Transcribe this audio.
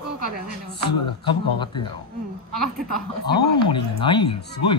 福岡だよね、でも多分。すごい、株価上がってるやろ。うん、上がってた。青森にないんすごい。